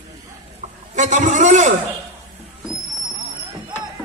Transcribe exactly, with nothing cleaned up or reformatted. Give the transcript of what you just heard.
ఏ తమ్ముడు గురువులు.